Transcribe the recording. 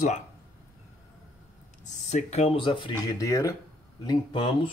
Lá. Secamos a frigideira, limpamos.